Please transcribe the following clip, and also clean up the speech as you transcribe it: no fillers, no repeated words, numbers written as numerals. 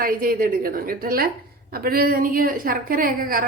Fry ചെയ്തെടുക്കണം കേട്ടല്ലേ. അപ്പോഴേ എനിക്ക് ശർക്കരയൊക്കെ.